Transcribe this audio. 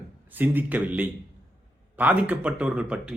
சிந்திக்கவில்லை, பாதிக்கப்பட்டவர்கள் பற்றி.